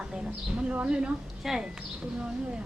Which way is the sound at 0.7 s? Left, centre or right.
Right.